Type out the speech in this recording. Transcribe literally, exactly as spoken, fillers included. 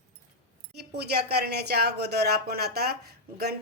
ही पूजा करण्याच्या अगोदर आपण आता गण.